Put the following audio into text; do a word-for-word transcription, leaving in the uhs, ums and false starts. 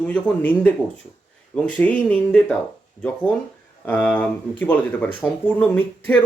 তুমি যখন নিন্দে করছো এবং সেই নিন্দেটাও যখন আম, কি বলা যেতে পারে, সম্পূর্ণ মিথ্যের।